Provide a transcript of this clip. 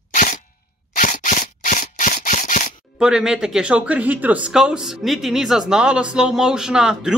Prvi metek je šel kar hitro skozi, niti ni zaznalo slow motiona.